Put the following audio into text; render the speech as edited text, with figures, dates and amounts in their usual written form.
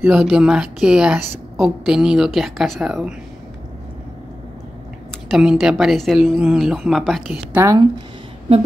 Los demás que has obtenido, que has cazado. También te aparecen los mapas que están. Me